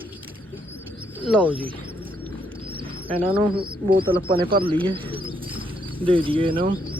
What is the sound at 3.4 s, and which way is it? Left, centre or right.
Speech, centre.